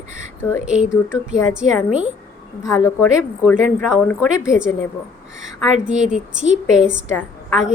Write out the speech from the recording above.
তো এই দুটো পেঁয়াজই আমি ভালো করে গোল্ডেন ব্রাউন করে ভেজে নেব। আর দিয়ে দিচ্ছি পেস্টটা। আগে।